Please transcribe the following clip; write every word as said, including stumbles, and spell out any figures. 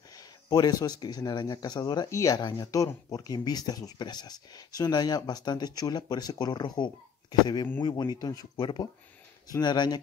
Por eso es que dicen araña cazadora y araña toro, porque embiste a sus presas. Es una araña bastante chula por ese color rojo que se ve muy bonito en su cuerpo. Es una araña.